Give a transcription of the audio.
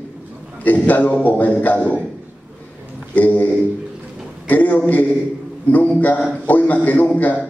Estado o mercado. Creo que nunca, hoy más que nunca,